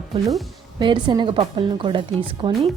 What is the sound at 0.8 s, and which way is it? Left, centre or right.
A woman's voice, centre.